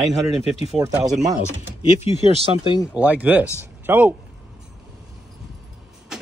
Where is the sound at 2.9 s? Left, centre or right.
Centre.